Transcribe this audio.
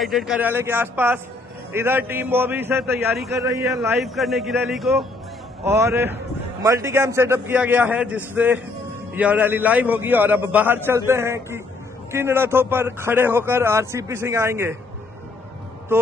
United कार्यालय के आसपास। इधर टीम बॉबी से तैयारी कर रही है लाइव करने की रैली को और multi cam setup किया गया है जिससे यह रैली लाइव होगी। और अब बाहर चलते हैं कि किन रथों पर खड़े होकर आरसीपी सिंह आएंगे। तो।